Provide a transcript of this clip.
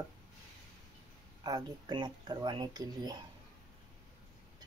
आगे कनेक्ट करवाने के लिए।